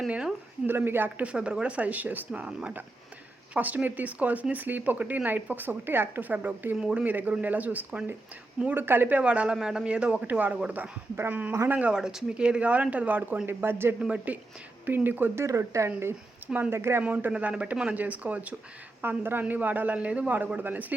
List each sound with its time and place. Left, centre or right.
0.1 s speech: centre
0.7 s speech: right
1.2 s speech: centre
6.7 s speech: centre
7.0 s speech: right
8.6 s speech: right
14.0 s speech: centre
15.4 s speech: right
16.6 s speech: right
17.0 s speech: right